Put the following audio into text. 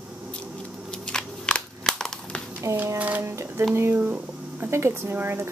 And the new, I think it's newer, the